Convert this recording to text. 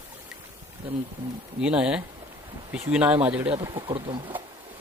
तर ही नाही आहे पिशवी, नाही माझ्याकडे, आता पकडतो मग.